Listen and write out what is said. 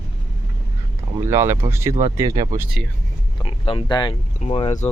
Там ляли почти 2 тижні почти. Там день, моє.